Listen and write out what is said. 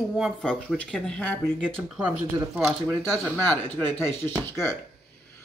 Warm, folks, which can happen. You can get some crumbs into the frosting, but it doesn't matter. It's going to taste just as good.